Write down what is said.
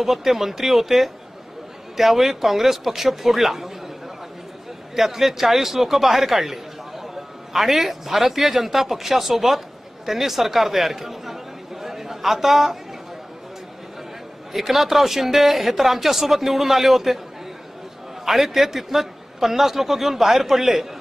सोबत ते मंत्री होते, त्यावेळी काँग्रेस पक्ष फोडला, त्यातले 40 लोक बाहेर काढले आणि भारतीय जनता पक्षासोबत त्यांनी सरकार तयार केलं. आता एकनाथराव शिंदे हे तर आमच्यासोबत निवडून आले होते आणि ते तिथनं 50 लोक घेऊन बाहेर पडले.